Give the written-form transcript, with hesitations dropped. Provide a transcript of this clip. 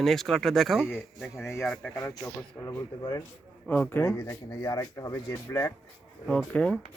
Next কালারটা দেখাও। এই যে দেখেন, এই আরেকটা colour, chocos colour বলতে পারেন। ওকে। এই যে দেখেন, এই যে আরেকটা হবে জেড ব্ল্যাক। ওকে।